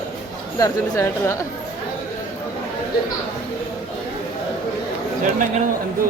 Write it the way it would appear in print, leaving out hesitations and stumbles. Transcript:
ഇത് അർജുന്റെ ചേട്ടനാ. ചേട്ടൻ എങ്ങനെ എന്ത്?